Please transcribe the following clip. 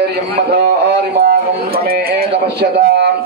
మధోరిమాగం సమేత పశ్యతాం.